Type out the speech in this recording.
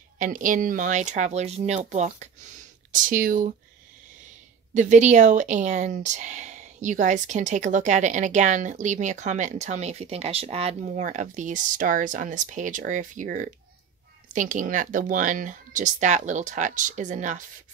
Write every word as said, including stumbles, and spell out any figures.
And in my Traveler's Notebook to the video, and you guys can take a look at it. And again, leave me a comment and tell me if you think I should add more of these stars on this page, or if you're thinking that the one, just that little touch is enough.